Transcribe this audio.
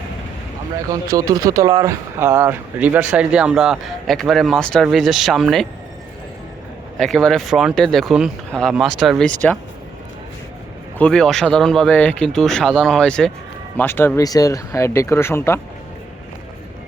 আমরা এখন চতুর্থ তলার আর রিভার সাইড দিয়ে আমরা একেবারে মাস্টার ব্রিজের সামনে, একেবারে ফ্রন্টে দেখুন মাস্টার ব্রিজটা খুবই অসাধারণভাবে কিন্তু সাজানো হয়েছে মাস্টার ব্রিজের ডেকোরেশনটা।